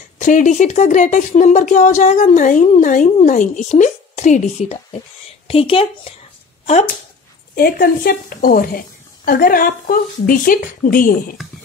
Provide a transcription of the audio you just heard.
3 digit का greatest number क्या हो जाएगा? 999। इसमें 3 डिजिट आ गए, ठीक है। अब एक कंसेप्ट और है, अगर आपको डिजिट दिए हैं।